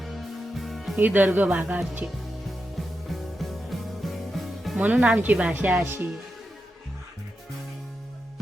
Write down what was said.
विदर्भ भागाचे, म्हणून आमची भाषा अशी.